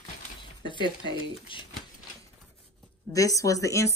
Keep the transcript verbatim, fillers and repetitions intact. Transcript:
The fifth page. This was the inside.